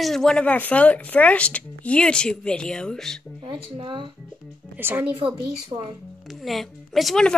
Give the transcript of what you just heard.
This is one of our first YouTube videos. No, it's not. It's only for Beast one. No, it's one of